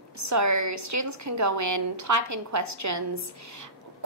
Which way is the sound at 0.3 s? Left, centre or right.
Right.